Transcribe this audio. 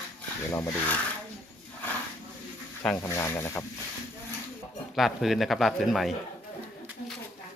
เดี๋ยวเรามาดู ช่างทำงานกันนะครับ ลาดพื้นนะครับลาดพื้นใหม่